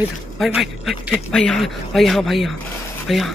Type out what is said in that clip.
भाई भाई भाई भाई यहाँ, भाई यहाँ, भाई यहाँ, भाई यहाँ।